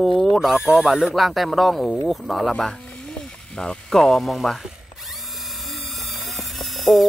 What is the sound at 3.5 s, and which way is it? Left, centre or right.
Speech, centre.